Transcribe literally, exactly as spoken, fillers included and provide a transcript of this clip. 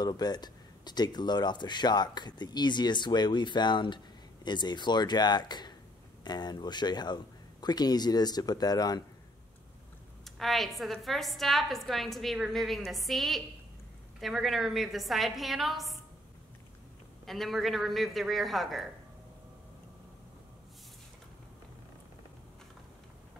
Little bit to take the load off the shock. The easiest way we found is a floor jack, and we'll show you how quick and easy it is to put that on. All right, so the first step is going to be removing the seat. Then we're gonna remove the side panels, and then we're gonna remove the rear hugger.